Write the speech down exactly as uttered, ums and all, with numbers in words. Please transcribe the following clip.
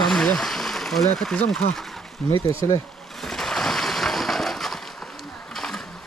Ni a awle ka ti zawng kha mai teh se le.